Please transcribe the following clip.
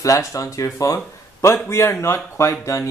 Flashed onto your phone, but we are not quite done.